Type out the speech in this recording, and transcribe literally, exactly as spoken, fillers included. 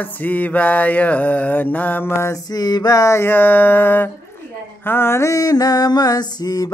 शिवाय नमः शिवाय हरे नमः शिवाय।